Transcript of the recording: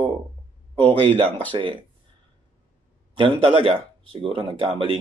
Okay lang kasi ganun talaga. Siguro nagkamali.